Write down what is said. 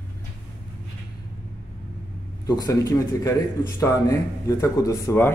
92 metrekare, 3 tane yatak odası var.